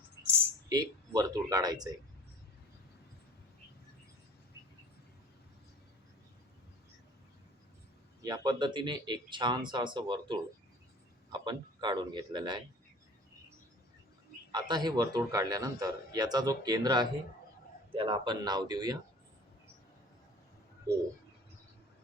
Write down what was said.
एक वर्तुळ काढायचं आहे. या पद्धतीने एक छानसं असं वर्तुळ आपण काढून घेतलेलं आहे. आता हे वर्तुळ काढल्यानंतर याचा जो केंद्र आहे त्याला आपण नाव देऊया ओ.